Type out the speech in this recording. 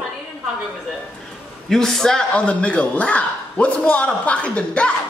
How do you know how good was it? You sat on the nigga lap. What's more out of pocket than that?